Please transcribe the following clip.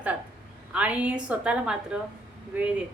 आणि स्वतःला मात्र वेळ देत.